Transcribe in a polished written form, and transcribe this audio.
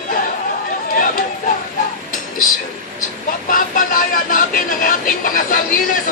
Dissent. Mapapalaya natin ang ating mga sarili sa